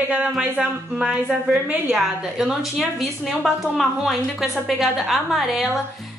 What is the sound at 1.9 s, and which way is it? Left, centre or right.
A woman's voice, centre.